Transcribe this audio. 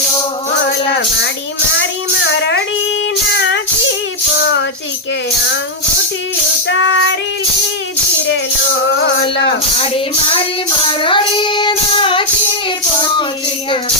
લોલ. માડી મારી મરડી નાખી પહોંચી કે અંગૂઠી ઉતારી લીધી રે લોલ. માડી મારી મરડી નાખી પહોંચી કે.